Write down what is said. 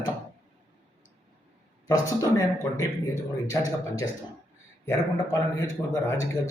ప్రస్తుతం నేను కొండేపి నియోజకవర్గ ఇన్ఛార్జిగా పనిచేస్తాను. ఎర్రగొండపాలెం నియోజకవర్గ రాజకీయాలు.